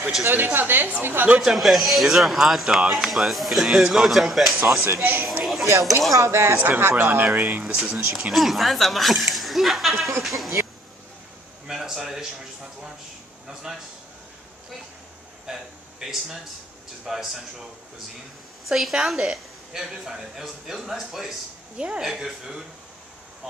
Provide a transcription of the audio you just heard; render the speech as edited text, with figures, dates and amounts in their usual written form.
So what do you call this? We call No tempeh. These are hot dogs, but Ghanaians call them sausage. Yeah, we call that a This is Kevin Portland hot dog. narrating. This isn't Shekinah anymore. We met outside of Ish and we just went to lunch. And it was nice. At Basement, which is by Central Cuisine. So you found it? Yeah, we did find it. It was a nice place. Yeah. They had good food.